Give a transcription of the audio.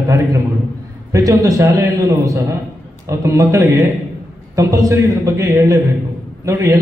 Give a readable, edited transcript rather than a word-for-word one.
ಕಾರ್ಯಕ್ರಮಗಳು ಪ್ರತಿಯೊಂದು ಶಾಲೆಯಲ್ಲೂ ಸಹ ಮಕ್ಕಳಿಗೆ ಕಂಪಲ್ಸರಿ ಇದ್ರ ಬಗ್ಗೆ ಹೇಳಲೇಬೇಕು ನೋಡಿ.